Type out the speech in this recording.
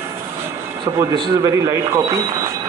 Suppose this is a very light copy.